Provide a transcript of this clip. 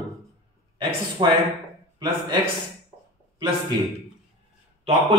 X square plus x plus k। तो आपको।